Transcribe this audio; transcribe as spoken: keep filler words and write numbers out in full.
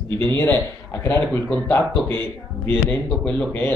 Di venire a creare quel contatto che, vedendo quello che è.